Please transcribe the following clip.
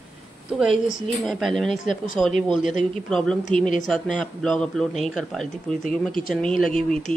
तो गाइस इसलिए मैंने इसलिए आपको सॉरी बोल दिया था क्योंकि प्रॉब्लम थी मेरे साथ, मैं ब्लॉग अपलोड नहीं कर पा रही थी पूरी तरह, मैं किचन में ही लगी हुई थी।